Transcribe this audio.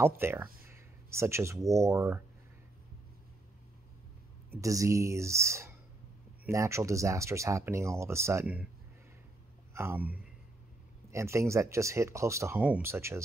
Out there, such as war, disease, natural disasters happening all of a sudden, and things that just hit close to home, such as